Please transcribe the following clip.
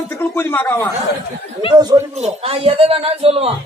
திக்குள் கூதி மாக்காவான். ஏதோ சொல்லிவிடுவோம். நான் எதை வேணாலும் சொல்லுவான்.